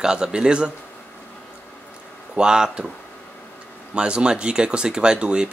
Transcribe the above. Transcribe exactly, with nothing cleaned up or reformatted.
Casa, beleza? Quatro. Mais uma dica aí que eu sei que vai doer.